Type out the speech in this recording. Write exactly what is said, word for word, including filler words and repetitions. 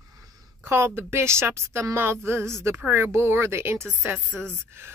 Called the bishops, the mothers, the prayer board, the intercessors.